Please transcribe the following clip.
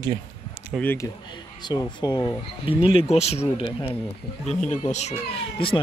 Oviege. So for Benin Lagos Road, Benin Lagos Road. This na.